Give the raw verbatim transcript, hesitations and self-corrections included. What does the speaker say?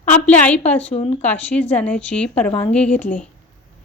आपल्या आईपासून काशीस जाण्याची परवानगी घेतली.